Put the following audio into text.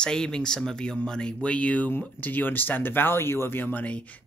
Saving some of your money? Did you understand the value of your money?